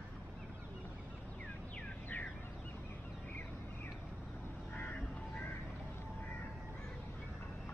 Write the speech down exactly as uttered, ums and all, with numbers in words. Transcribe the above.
(no speech)